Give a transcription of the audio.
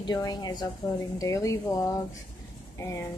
Doing is uploading daily vlogs and